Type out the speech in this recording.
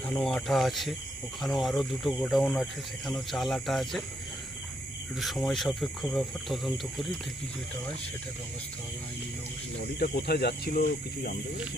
ওখানেও আটা আছে, ওখানেও আরও দুটো গোডাউন আছে, সেখানেও চাল আটা আছে। একটু সময় সাপেক্ষ ব্যাপার, তদন্ত করি দেখি যেটা হয় সেটা ব্যবস্থা হবে, আইনি ব্যবস্থা। লরিটা কোথায় যাচ্ছিল কিছু জানতে পেরেছেন?